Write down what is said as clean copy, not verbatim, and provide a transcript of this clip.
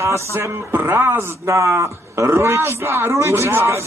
Já jsem prázdná rulička. Prázdná rulička.